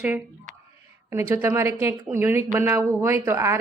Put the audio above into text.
અને જો તમારે કંઈક યુનિક બનાવવું હોય તો આ.